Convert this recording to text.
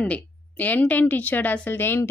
ఏంటేంటి ఇచ్చాడు అసలు ఏంటి?